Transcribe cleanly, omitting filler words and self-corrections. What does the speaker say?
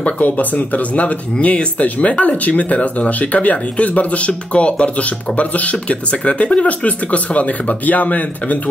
Chyba koło basenu teraz nawet nie jesteśmy, a lecimy teraz do naszej kawiarni. Tu jest bardzo szybko, bardzo szybko, bardzo szybkie te sekrety, ponieważ tu jest tylko schowany chyba diament, ewentualnie.